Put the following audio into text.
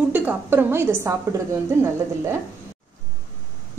ஃபுட்டுக்கு அப்புறமா இதை சாப்பிட்றது வந்து நல்லதில்லை.